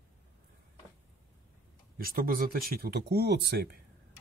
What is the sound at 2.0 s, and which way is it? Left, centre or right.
Speech, right.